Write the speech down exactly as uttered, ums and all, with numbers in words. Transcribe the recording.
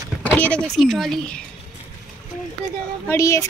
और ये देखो इसकी ट्रॉली और ये।